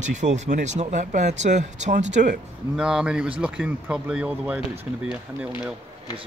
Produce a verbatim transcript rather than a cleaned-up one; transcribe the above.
Fourth minute's not that bad uh, time to do it. No, I mean, it was looking probably all the way that it's going to be a nil-nil result.